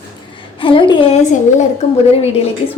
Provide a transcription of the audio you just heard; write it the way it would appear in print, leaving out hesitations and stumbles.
Hello dears, എല്ലാവർക്കും പുതിയൊരു വീഡിയോയിലേക്ക്.